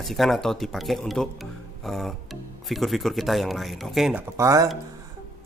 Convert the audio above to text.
Atau dipakai untuk figur-figur kita yang lain. Oke, enggak apa-apa.